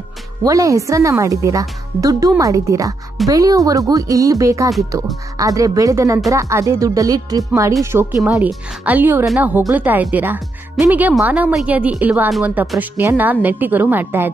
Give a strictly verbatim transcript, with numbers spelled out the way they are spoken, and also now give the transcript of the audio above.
ಒಳ್ಳೆ ಹೆಸರನ್ನ ಮಾಡಿದ್ದೀರಾ, ದುಡ್ಡು ಮಾಡಿದ್ದೀರಾ, ಬೆಳೆಯುವವರೆಗೂ ಇಲ್ಲಿ ಬೇಕಾಗಿತ್ತು. ಆದ್ರೆ ಬೆಳೆದ ನಂತರ ಅದೇ ದುಡ್ಡಲ್ಲಿ ಟ್ರಿಪ್ ಮಾಡಿ ಶೋಕಿ ಮಾಡಿ ಅಲ್ಲಿಯವರನ್ನ ಹೊಗಳ್ತಾ ಇದ್ದೀರಾ. ನಿಮಗೆ ಮಾನ ಮರ್ಯಾದೆ ಇಲ್ವಾ ಅನ್ನುವಂತ ಪ್ರಶ್ನೆಯನ್ನ ನೆಟ್ಟಿಗರು ಮಾಡ್ತಾ ಇದ್ದಾರೆ.